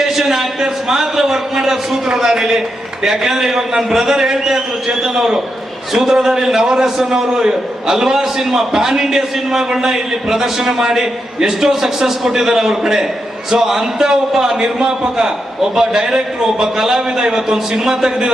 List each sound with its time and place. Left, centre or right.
0.0 s a man's voice: centre